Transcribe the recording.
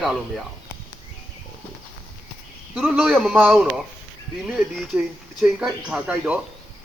တာလို့မရအောင်သူတို့လို့ရမမအောင်နော်ဒီနေ့ဒီအချိန်အချိန်ကိုက်အခါကိုက်တော့။